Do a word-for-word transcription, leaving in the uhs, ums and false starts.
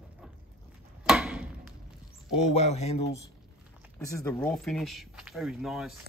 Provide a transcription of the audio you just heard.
All whale handles. This is the raw finish, very nice.